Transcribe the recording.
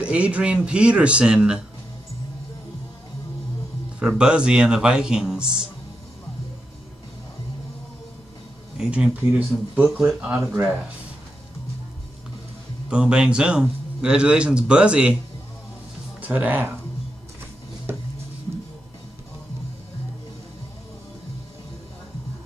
Adrian Peterson for Buzzy and the Vikings. Adrian Peterson booklet autograph. Boom, bang, zoom. Congratulations, Buzzy. Ta-da.